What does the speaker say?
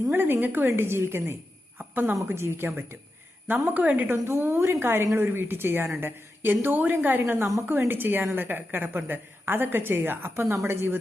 നിങ്ങൾ നിങ്ങൾക്ക് വേണ്ടി ജീവിക്കുന്നേ, അപ്പം നമുക്ക് ജീവിക്കാൻ പറ്റും. നമുക്ക് വേണ്ടിയിട്ട് എന്തോരം കാര്യങ്ങൾ ഒരു വീട്ടിൽ ചെയ്യാനുണ്ട്, എന്തോരം കാര്യങ്ങൾ നമുക്ക് വേണ്ടി ചെയ്യാനുള്ള കിടപ്പുണ്ട്. അതൊക്കെ ചെയ്യുക. അപ്പം നമ്മുടെ ജീവിതത്തിൽ.